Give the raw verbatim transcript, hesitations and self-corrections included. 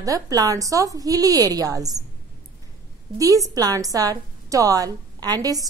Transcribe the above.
The plants of hilly areas. These plants are tall and